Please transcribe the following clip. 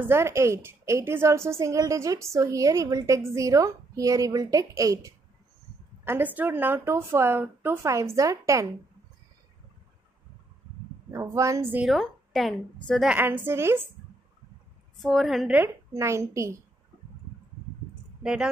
Are 8. 8 is also single digit, so here you will take 0, here you will take 8. Understood? Now 2 4, 2 5s are 10. Now 1 0 10. So the answer is 490. Write down.